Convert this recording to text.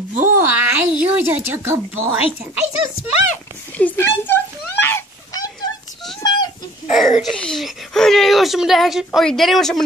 Boy, you're such a good boy. I'm so smart. I'm so smart. I'm so smart. Daddy wants some action. Oh, Daddy wants some.